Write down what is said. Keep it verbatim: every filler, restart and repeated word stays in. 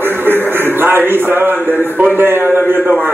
Dai, vista avanti, risponde alla mia domanda.